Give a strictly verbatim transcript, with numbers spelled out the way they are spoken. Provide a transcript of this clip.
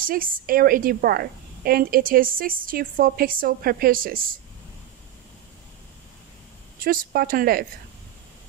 Six L E D bar, and it is sixty-four pixels per pieces. Choose bottom left.